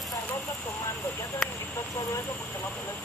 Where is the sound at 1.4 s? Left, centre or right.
Centre.